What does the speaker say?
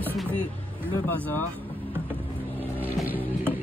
Soulever le bazar.